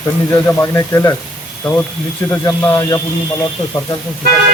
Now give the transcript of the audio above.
त्यांनी ज्या ज्या मागण्या केल्या आहेत, त्यावर निश्चितच यांना यापूर्वी मला वाटतं सरकारकडून सुद्धा.